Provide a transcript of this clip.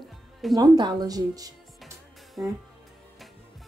O mandala, gente, né?